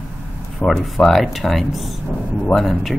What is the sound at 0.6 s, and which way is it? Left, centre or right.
Speech, centre.